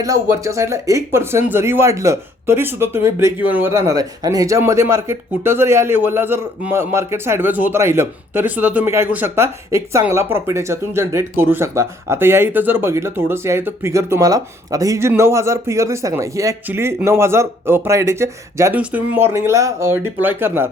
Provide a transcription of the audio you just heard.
वरच्या साईडला 1% जरी वाढलं तरी सुद्धा तुम्ही ब्रेक इव्हनवर राहणार आहे. आणि ह्याच्यामध्ये मार्केट कुठं जर या लेवलला जर मार्केट साईडवेज होत राहिलं तरी सुद्धा तुम्ही काय करू शकता, एक चांगला प्रॉफिट याच्यातून जनरेट करू शकता. आता या इथं जर बघितलं थोडंसं या इथं फिगर तुम्हाला, आता ही जी 9000 फिगर दिसते का नाही, ही ॲक्च्युली 9000 फ्रायडेचे ज्या दिवशी तुम्ही मॉर्निंगला डिप्लॉय करणार.